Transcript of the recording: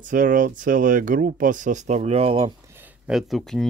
Целая группа составляла эту книгу.